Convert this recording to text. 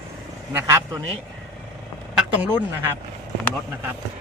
นะครับ ตัวนี้ ปลั๊กตรงรุ่นนะครับของรถนะครับ